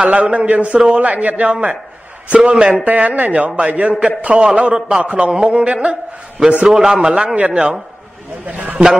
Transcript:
ឥឡូវហ្នឹងយើងស្រួលញាតិញោម ស្រួលមែនតើណាញោម។ បើយើងគិតធម៌ឥឡូវរត់ដល់ក្នុងមុងទៀតណា វាស្រួលដល់ម្លឹងញាតិញោម ដឹង។